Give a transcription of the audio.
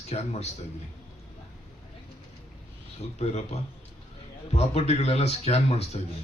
Scan ಮಾಡಿಸ್ತಾ ಇದ್ದೀನಿ. ಸ್ವಲ್ಪ ಇರಪ್ಪ, ಪ್ರಾಪರ್ಟಿಗಳೆಲ್ಲ ಸ್ಕ್ಯಾನ್ ಮಾಡಿಸ್ತಾ ಇದ್ದೀನಿ.